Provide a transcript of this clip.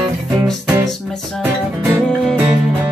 Fix this mess I've made.